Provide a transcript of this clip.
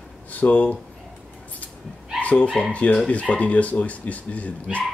So from here, this is 14 years old. This is